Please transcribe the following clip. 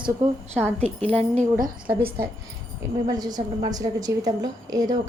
మనసుకు శాంతి ఇవన్నీ కూడా లభిస్తాయి. మిమ్మల్ని చూసినప్పుడు మనుషులకు జీవితంలో ఏదో ఒక.